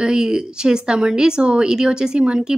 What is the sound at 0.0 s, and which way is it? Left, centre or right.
A woman's voice, right.